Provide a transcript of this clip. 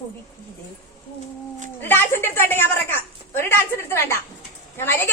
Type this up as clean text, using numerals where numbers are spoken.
ഒരു ഡാൻസിന്റെ അടുത്ത് വേണ്ട, ഞാൻ പറയാം. ഒരു ഡാൻസിന്റെ അടുത്ത് വേണ്ട. ഞാൻ മര്യാദ.